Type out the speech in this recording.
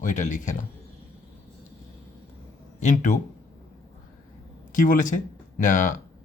ওইটা লিখে নাও। ইন্টু কি বলেছে না?